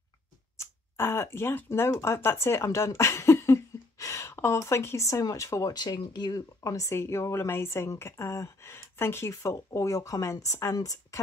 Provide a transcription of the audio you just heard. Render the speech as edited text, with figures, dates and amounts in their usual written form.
Yeah, no, that's it. I'm done. Oh, thank you so much for watching. You honestly, you're all amazing. Thank you for all your comments, and can